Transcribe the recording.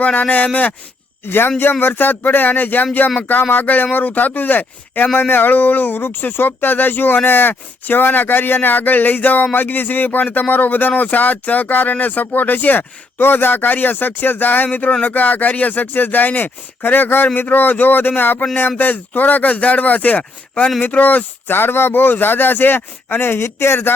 પણ આને અમે જેમ જેમ વરસાદ પડે અને જેમ જેમ કામ આગળ અમારું થતું જાય એમ અમે હળવું હળવું વૃક્ષ સોંપતા જઈશું અને સેવાના કાર્યને આગળ લઈ જવા માગીએ છીએ. પણ તમારો બધાનો સાથ, સહકાર અને સપોર્ટ હશે તો જ આ કાર્ય સક્સેસ જાય મિત્રો, નકર આ કાર્ય સક્સેસ જાય નહીં. ખરેખર મિત્રો, જુઓ તમે, આપણને એમ થાય થોડાક જ ઝાડવા છે, પણ મિત્રો ઝાડવા બહુ ઝાઝા છે અને 70.